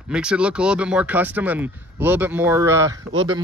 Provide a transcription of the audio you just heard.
Makes it look a little bit more custom and a little bit more